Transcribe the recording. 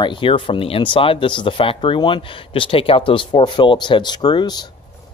Right here from the inside, this is the factory one. Just take out those 4 Phillips head screws.